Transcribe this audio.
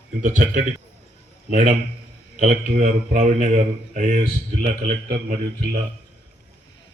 ఇంత చక్కటి madam collector గారు ప్రావీణ్య గారు ఐఏఎస్, జిల్లా కలెక్టర్ మరియు జిల్లా.